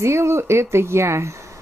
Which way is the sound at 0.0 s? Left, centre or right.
Right.